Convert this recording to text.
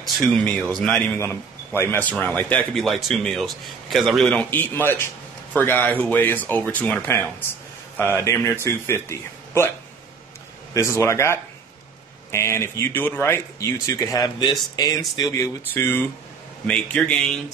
2 meals. I'm not even gonna like mess around. Like that could be like 2 meals because I really don't eat much for a guy who weighs over 200 pounds, damn near 250. But this is what I got. And if you do it right, you too could have this and still be able to make your gains.